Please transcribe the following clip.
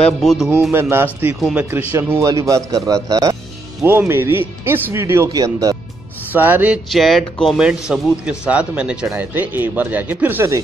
मैं बुद्ध हूं, मैं नास्तिक हूं, मैं क्रिश्चियन हूं वाली बात कर रहा था, वो मेरी इस वीडियो के अंदर सारे चैट कमेंट सबूत के साथ मैंने चढ़ाए थे। एक बार जाके फिर से देख।